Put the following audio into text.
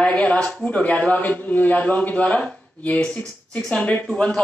गया राष्ट्रकूट और यादवाओं के द्वारा। ये 600 टू 1000।